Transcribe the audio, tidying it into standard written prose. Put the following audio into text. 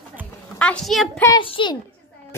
I see a person.